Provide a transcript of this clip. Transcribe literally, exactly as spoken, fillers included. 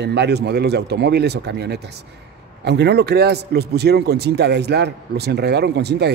En varios modelos de automóviles o camionetas. Aunque no lo creas, los pusieron con cinta de aislar, los enredaron con cinta de